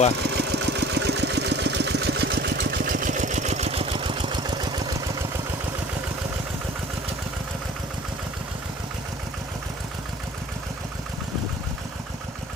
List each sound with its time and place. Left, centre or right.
0.2 s engine: right; by 5.0 s centre